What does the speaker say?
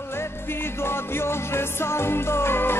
Le pido a Dios rezando.